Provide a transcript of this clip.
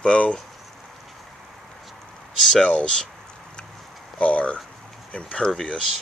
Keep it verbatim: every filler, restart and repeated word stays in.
Bow cells are impervious.